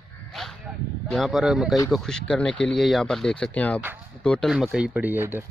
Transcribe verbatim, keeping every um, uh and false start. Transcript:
यहाँ पर मकई को खुश्क करने के लिए यहाँ पर देख सकते हैं आप, टोटल मकई पड़ी है इधर।